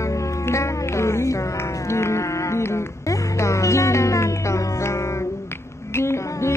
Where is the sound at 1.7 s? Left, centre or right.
Left.